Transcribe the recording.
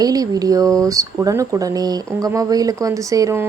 Daily videos உடனுக்குடனே உங்கள் மொபைலுக்கு வந்து சேரும்.